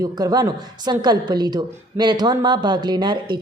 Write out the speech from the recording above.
કરવાનો સંકલ્પ લીધો. મેરેથોનમાં ભાગ લેનાર.